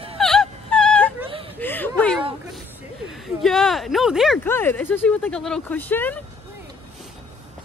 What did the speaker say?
Wait. Yeah, no, they're good, especially with like a little cushion.